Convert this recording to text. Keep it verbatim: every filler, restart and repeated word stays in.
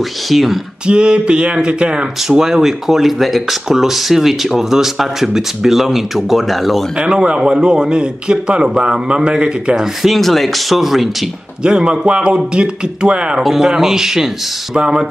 Him. Tye pi en keken. That's why we call it the exclusivity of those attributes belonging to God alone. En oweko walwongo ni kit pa Lubanga ma mege keken. Things like sovereignty, Jami ma kwako dit ki twero ki teko. Omniscience, Lubanga ma.